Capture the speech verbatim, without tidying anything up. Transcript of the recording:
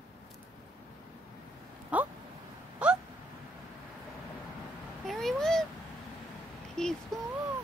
Oh, oh, everyone, peaceful.